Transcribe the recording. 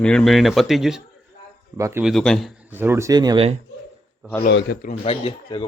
નીણ બીણીને પતી ગયું છે, બાકી બધું કંઈ જરૂર છે નહીં હવે. તો હાલો હવે ખેતરમાં ભાગીએ. જય.